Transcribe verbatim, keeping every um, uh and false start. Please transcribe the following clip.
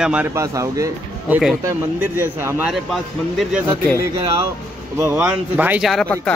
हमारे पास आओगे, एक होता है मंदिर जैसा, हमारे पास मंदिर जैसा दिल लेकर आओ, भगवान से भाईचारा पक्का।